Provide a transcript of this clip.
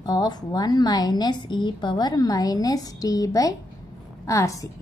Of 1 minus e power minus t by RC.